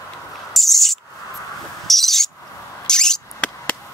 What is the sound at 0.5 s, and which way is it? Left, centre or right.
Owl, centre.